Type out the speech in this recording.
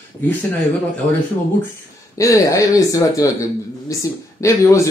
Istina je vrlo, evo recimo Vučić. Ne, ajde mi se vratimo, mislim, ne bi ulazio.